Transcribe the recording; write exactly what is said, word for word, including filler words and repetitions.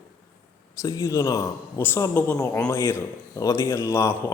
சையதுனா முசாப் இப்னு உமைர் ரதியல்லாஹு.